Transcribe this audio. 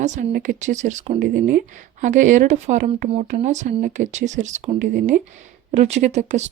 ಸಣ್ಣ ಕೆಚ್ಚಿ ಸೇರಿಸ್ಕೊಂಡಿದ್ದೀನಿ. ಹಾಗೆ 2 ಫಾರಮ್ ಟೊಮೊಟೊನ ಸಣ್ಣ ಕೆಚ್ಚಿ ಸೇರಿಸ್ಕೊಂಡಿದ್ದೀನಿ. ರುಚಿಗೆ ತಕ್ಕಷ್ಟು.